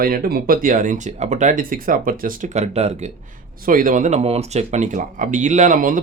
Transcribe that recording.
18, 36 inch. அப்போ 36 Appar chest கரெக்டாக இருக்குது. ஸோ இதை வந்து நம்ம ஒன்ஸ் செக் பண்ணிக்கலாம். அப்படி இல்லை நம்ம வந்து.